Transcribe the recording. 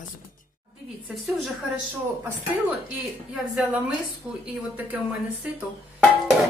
Дивіться, все вже хорошо остило, і я взяла миску, і от таке у мене сито.